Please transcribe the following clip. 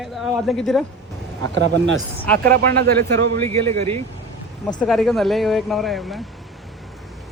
वाजले किती रे? 11:50. 11:50 झाले. सर्व पब्लिक गेले घरी. मस्त कार्यक्रम झाले. एक नवरा आहे आपला.